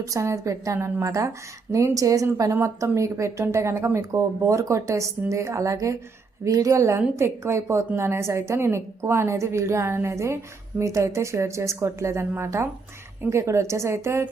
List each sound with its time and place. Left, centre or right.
0.0 s a woman's voice: right